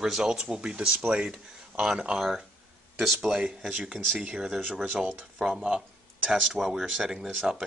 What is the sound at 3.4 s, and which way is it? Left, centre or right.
Speech, right.